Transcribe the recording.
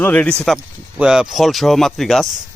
Ready set up ফল সহ মাতৃগাছ।